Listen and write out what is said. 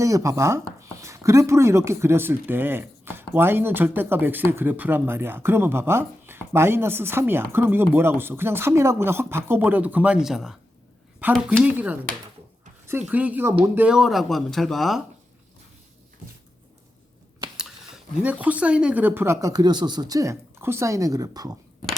봐봐. 그래프를 이렇게 그렸을 때 y는 절대값 x의 그래프란 말이야. 그러면 봐봐. 마이너스 3이야. 그럼 이건 뭐라고 써? 그냥 3이라고 그냥 확 바꿔버려도 그만이잖아. 바로 그 얘기라는 거라고. 선생님, 그 얘기가 뭔데요? 라고 하면 잘 봐. 니네 코사인의 그래프를 아까 그렸었었지? 코사인의 그래프.